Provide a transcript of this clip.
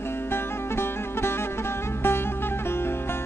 (no speech)